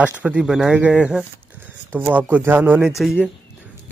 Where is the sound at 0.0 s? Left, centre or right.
Centre.